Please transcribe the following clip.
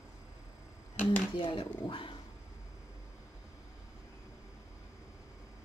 And yellow.